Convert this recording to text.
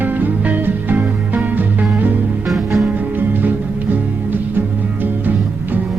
(no speech)